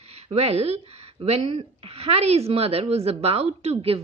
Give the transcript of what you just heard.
Well, when Harry's mother was about to give